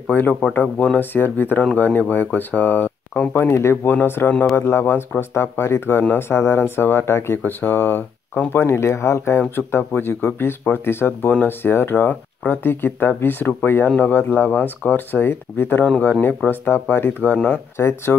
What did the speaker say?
पहिलो पटक bonus share वितरण गर्ने भएको छ। कम्पनीले बोनस र नगद लाभांश प्रस्ताव पारित गर्न साधारण सभा डाकेको छ। कम्पनीले हाल कायम चुक्ता पुँजीको 20% बोनस सेयर र प्रति किता 20 रुपैयाँ नगद लाभांश करसहित वितरण गर्ने प्रस्ताव पारित गर्न चैत।